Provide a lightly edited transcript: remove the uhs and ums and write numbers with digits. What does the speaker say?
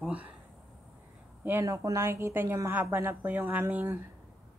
Ayan o, kung nakikita nyo, mahaba na po yung aming